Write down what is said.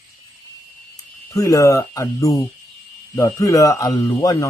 ထွံၣ်လၢအဒူ ဒီးထွံၣ်လၢအလူၤအီၣ်ညီ